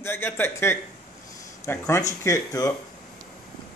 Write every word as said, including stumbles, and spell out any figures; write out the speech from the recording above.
They got that kick, that crunchy kick to it.